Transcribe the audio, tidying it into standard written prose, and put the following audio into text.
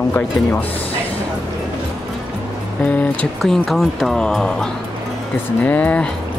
4階行ってみます。チェックインカウンターですね。